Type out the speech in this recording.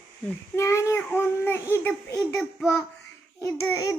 ഞാൻ ഒന്ന് ഇതിപ്പോ ഇത്.